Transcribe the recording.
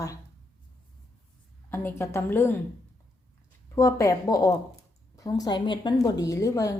อันนี้ก็ตำลึง ถั่วแปบบ่ออก สงสัยเม็ดมันบ่ดีหรือว่า